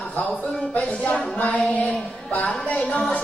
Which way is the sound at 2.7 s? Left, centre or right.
Left.